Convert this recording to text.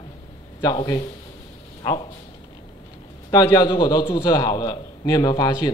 这样 OK。好，大家如果都注册好了，你有没有发现？